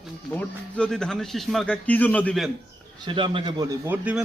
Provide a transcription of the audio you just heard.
Vote যদি ধানের শীষ মার্কা কি জন্য দিবেন সেটা আপনাকে বলি। ভোট দিবেন।